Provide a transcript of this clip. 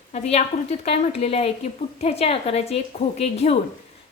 आता या आकृतीत काय म्हटलेले आहे की पुठ्ठ्याच्या आकाराचे एक खोके घेऊन.